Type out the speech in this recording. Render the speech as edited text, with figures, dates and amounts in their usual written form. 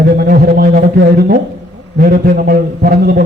വളരെ മനോഹരമായി നടക്കുകയായിരുന്നു. നേരത്തെ നമ്മൾ പറഞ്ഞതുപോലെ.